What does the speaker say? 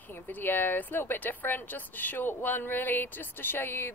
Making a video, it's a little bit different, just a short one really, just to show you.